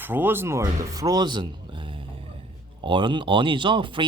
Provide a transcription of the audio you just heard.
Frozen world, frozen. 언이죠.